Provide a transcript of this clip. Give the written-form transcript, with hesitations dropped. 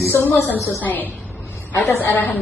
Semua Syamsul Said. Atas arahan.